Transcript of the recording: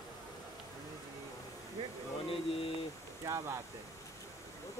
मोनी जी क्या बात है।